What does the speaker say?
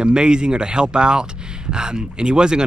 amazing or to help out. And he wasn't going